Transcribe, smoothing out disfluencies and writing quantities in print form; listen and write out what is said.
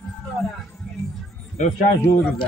Eu te ajudo, velho.